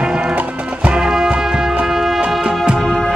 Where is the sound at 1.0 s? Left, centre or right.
Centre.